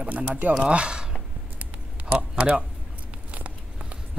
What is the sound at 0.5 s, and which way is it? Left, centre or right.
Speech, right.